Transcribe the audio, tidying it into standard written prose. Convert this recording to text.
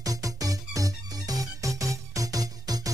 (no speech)